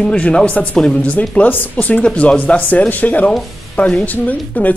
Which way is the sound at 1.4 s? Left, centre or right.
Left.